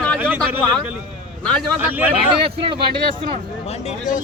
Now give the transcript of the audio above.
4 జీవాలు తక్కువ, 4 జీవాలు తక్కువ. బండి తెస్తున్నాడు, బండి తెస్తున్నాడు.